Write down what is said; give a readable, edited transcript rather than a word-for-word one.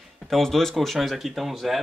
Então os dois colchões aqui estão zero.